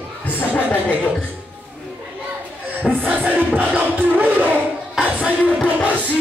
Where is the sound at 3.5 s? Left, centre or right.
Right.